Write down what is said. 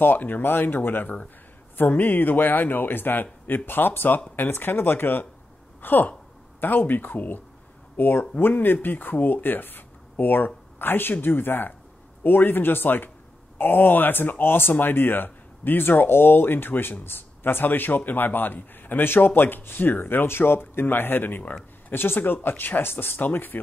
Thought in your mind or whatever. For me, the way I know is that it pops up and it's kind of like a, huh, that would be cool. Or wouldn't it be cool if? Or I should do that. Or even just like, oh, that's an awesome idea. These are all intuitions. That's how they show up in my body. And they show up like here. They don't show up in my head anywhere. It's just like a chest, a stomach feeling.